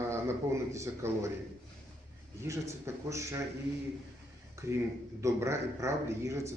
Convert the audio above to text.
Наповнитися калоріями. Їжа — це також ще і, крім добра і правди, їжа — це